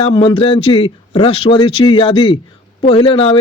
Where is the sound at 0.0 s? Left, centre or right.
Centre.